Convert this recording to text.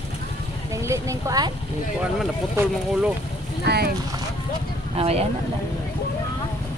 Ning kuan? Ning kuan man naputol mang ulo. Ay. Ah, ayan na lang.